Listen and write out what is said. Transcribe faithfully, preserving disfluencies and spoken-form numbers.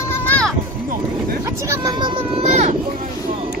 마마. 같이 가, 마마마마.